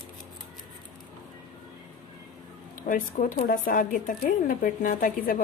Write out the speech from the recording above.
और इसको थोड़ा सा आगे तक लपेटना ताकि जब